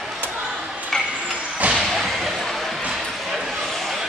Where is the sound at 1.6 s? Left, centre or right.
Right.